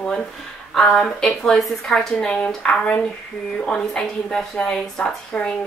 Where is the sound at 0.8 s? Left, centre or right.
Centre.